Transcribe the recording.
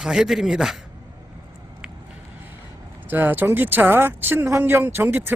다 해드립니다. 자, 전기차, 친환경 전기.